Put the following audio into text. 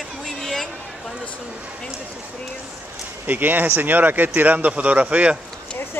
Muy bien cuando su gente sufría. ¿Y quién es el señor aquel tirando fotografías? Ese.